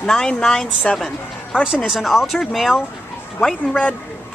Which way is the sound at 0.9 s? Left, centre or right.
Centre.